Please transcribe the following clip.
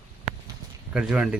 ఇక్కడ చూడండి.